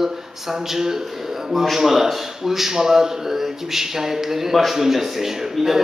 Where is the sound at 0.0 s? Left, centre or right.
Centre.